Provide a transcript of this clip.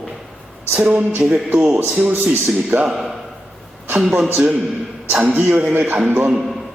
새로운 계획도 세울 수 있으니까 한 번쯤 장기 여행을 가는 건